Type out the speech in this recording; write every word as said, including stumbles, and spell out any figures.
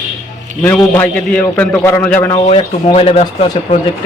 মেহবুব ভাইকে দিয়ে ওপেন তো করানো যাবে না, ও একটু মোবাইলে ব্যস্ত আছে প্রজেক্ট।